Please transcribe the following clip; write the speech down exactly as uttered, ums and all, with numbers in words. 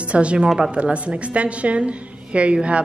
This tells you more about the lesson extension. Here you have